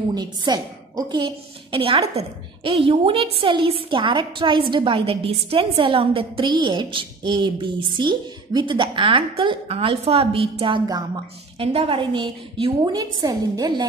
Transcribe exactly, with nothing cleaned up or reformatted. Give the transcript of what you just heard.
Unit cell. Okay, ഇനി അടുത്തത്, a unit cell is characterized by the distance along the three edge A B C with the angle alpha beta gamma. എന്താ പറയുന്നത്? Unit സെല്ലിന്റെ.